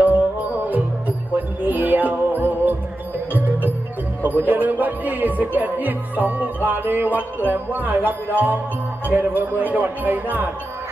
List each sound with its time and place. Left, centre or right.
0.0 s music: right
4.2 s speech: right